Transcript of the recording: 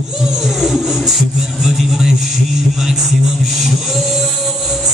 Super petite machine, maximum chaud.